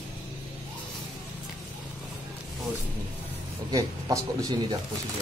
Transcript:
Oh, sini. Oke, pas kok di sini dah posisinya.